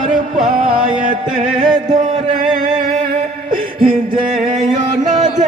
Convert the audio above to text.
পায়েতে ধরে যেও না।